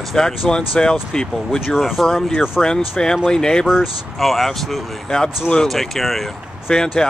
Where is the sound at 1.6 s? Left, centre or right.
Centre.